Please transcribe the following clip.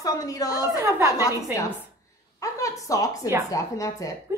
On the needles. I don't have that many things. I've got socks and stuff, and that's it.